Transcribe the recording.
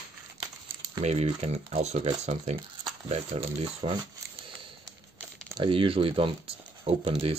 Maybe we can also get something better on this one. I usually don't open this.